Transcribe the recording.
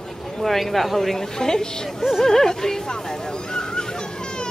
Worrying about holding the fish.